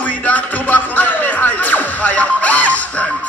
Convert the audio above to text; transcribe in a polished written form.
Weed and tobacco make me high. I am them.